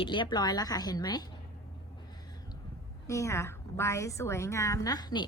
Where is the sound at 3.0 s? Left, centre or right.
Centre.